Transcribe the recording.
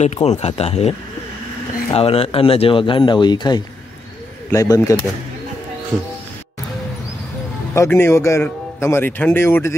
કોણ ખાતા હે? આના જેવા ગાંડા હોય એ ખાય. લાઈ બંધ કરી દો. અગ્નિ વગર તમારી ઠંડી ઉડતી.